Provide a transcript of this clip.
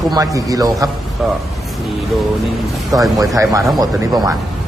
คุมมากี่กิโลครับ ก็4 โลนี่ ต่อยมวยไทยมาทั้งหมดตอนนี้ประมาณ